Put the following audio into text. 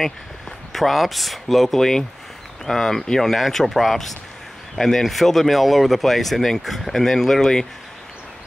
Props locally, you know, natural props, and then fill them in all over the place, and then literally.